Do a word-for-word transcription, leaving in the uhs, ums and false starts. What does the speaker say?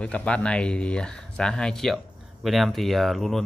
Với cặp bát này thì giá hai triệu. Bên em thì luôn luôn.